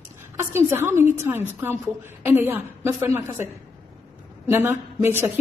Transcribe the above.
Ask him sɛ how many times krampo ɛna ɛyɛ a mɛfrɛ no maka sɛ, "Nana, mekyɛke."